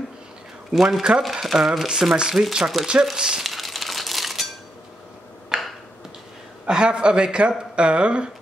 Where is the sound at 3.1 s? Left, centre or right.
Right.